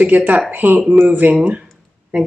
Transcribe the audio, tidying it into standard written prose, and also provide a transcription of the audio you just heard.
To get that paint moving and